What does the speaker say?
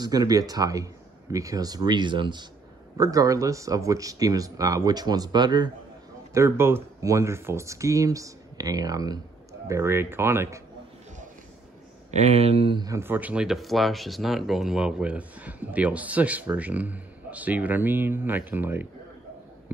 Is going to be a tie because reasons. Regardless of which scheme is, which one's better, they're both wonderful schemes and very iconic. And unfortunately, the Flash is not going well with the 06 version. See what I mean? I can like